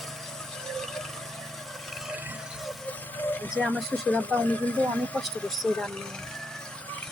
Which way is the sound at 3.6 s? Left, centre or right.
Centre.